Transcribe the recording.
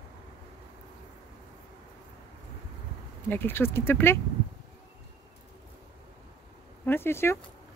Il y a quelque chose qui te plaît? Ouais, c'est sûr.